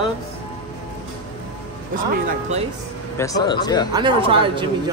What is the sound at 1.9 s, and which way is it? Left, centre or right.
Speech, right.